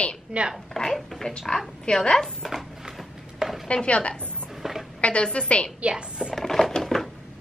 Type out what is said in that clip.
No. Okay, good job. Feel this and feel this. Are those the same? Yes.